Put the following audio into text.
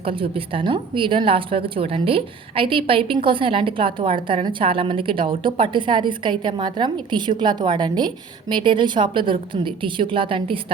చూపిస్తాను. వీడియోని లాస్ట్ వరకు చూడండి. అయితే ఈ పైపింగ్ కోసం ఎలాంటి క్లాత్ వాడతారని చాలామందికి డౌట్. పట్టు శారీస్కి అయితే మాత్రం టిష్యూ క్లాత్ వాడండి. మెటీరియల్ షాప్లో దొరుకుతుంది. టిష్యూ క్లాత్ అంటే ఇస్తారు.